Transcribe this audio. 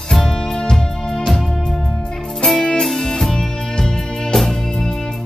(no speech)